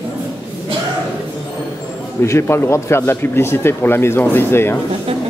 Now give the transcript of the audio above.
Mais j'ai pas le droit de faire de la publicité pour la maison Rizet, hein.